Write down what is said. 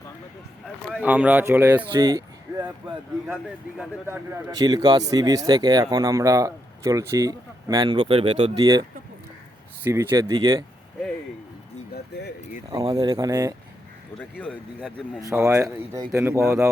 আমরা চলে এসেছি চিল্কা সি বিচ থেকে। এখন আমরা চলছি ম্যানগ্রোভের ভেতর দিয়ে সি বিচের দিকে। আমাদের এখানে সবাই তেনুপদা।